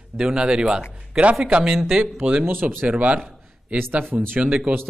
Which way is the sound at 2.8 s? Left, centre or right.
Right.